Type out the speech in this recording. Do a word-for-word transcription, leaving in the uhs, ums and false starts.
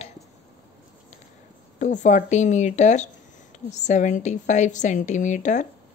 two forty meter, seventy-five centimeter.